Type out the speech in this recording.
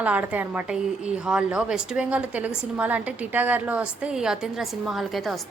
ఆడతాయి అనమాట ఈ హాల్లో. వెస్ట్ బెంగాల్ తెలుగు సినిమాలు అంటే టిటాగర్లో వస్తే ఈ అతీంద్ర సినిమా హాల్కి అయితే వస్తాయి.